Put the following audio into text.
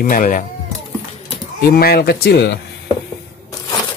Email ya, email kecil.